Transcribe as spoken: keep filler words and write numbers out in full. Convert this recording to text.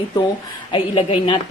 Ito ay ilagay natin.